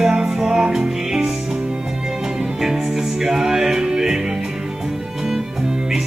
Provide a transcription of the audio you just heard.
Our flock of geese against the sky of baby blue.